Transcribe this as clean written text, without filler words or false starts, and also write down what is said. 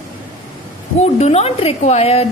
Who do not require